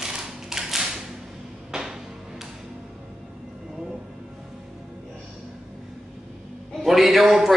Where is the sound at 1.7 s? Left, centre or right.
Centre.